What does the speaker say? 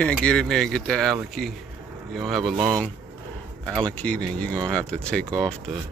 Can't get in there and get that Allen key. You don't have a long Allen key, then you're gonna have to take off the